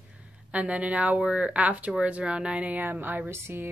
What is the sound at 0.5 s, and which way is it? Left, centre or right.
Speech, right.